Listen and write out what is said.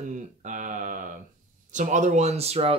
Some other ones throughout.